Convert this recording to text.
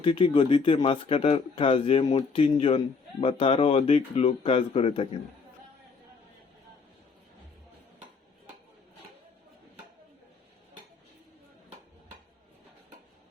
প্রতিটি গদিতে মাছ কাটার কাজে মোট তিনজন বা তারও অধিক লোক কাজ করে থাকেন।